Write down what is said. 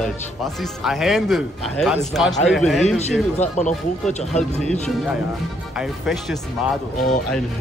Was ist ein Händel? Ein Händel ist ein halbe Hähnchen, sagt man auf Hochdeutsch, ein halbes Hähnchen? Ja. Ein festes Madel. Oh, ein